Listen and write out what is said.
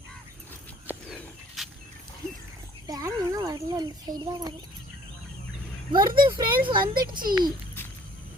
Van இன்னும் வரல, அந்த சைடு தான் வரும். வருது ஃப்ரெண்ட்ஸ், வந்துடுச்சு.